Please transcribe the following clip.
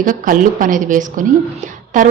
కల్లుప్పు అనేది వేసుకొని.